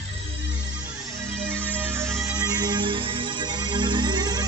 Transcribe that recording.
(no speech)